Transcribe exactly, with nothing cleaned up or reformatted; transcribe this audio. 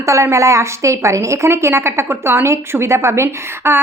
তলার মেলায় আসতেই পারেন। এখানে কেনাকাটা করতে অনেক সুবিধা পাবেন।